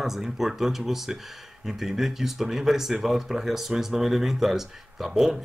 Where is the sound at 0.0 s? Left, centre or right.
Centre.